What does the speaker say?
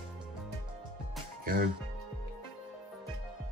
There we go.